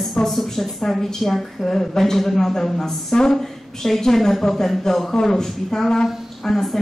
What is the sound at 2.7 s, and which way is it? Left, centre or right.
Speech, centre.